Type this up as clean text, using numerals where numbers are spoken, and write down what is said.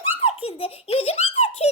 Döküldü. Yüzüme döküldü.